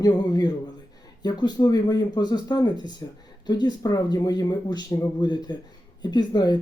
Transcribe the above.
Нього вірували. Як у слові моїм позостанетеся, тоді справді моїми учнями будете і пізнаєте.